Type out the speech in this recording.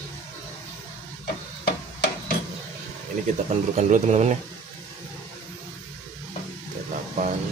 Ini kita kendurkan dulu teman-teman ya. T8.